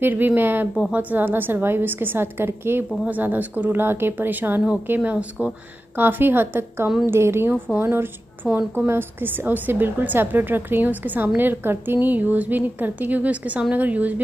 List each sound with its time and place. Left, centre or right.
0.0 s a woman's voice: right